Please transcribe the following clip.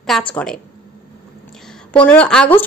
কাজ করে। 15 আগস্ট।